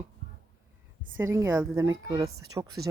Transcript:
Serin geldi demek ki orası. Çok sıcak.